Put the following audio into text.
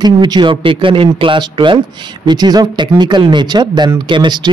Which you have taken in class 12, which is of technical nature, then chemistry.